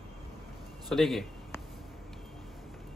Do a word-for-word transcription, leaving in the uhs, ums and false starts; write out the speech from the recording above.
सो देखिए।